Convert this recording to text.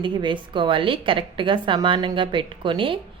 వేసుకోవాలి. కరెక్ట్గా సమానంగా పెట్టుకొని.